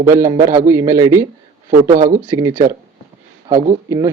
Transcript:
Mobile number ಹಾಗೂ email ID, photo ಹಾಗೂ signature. ಹಾಗೂ ಇನ್ನು.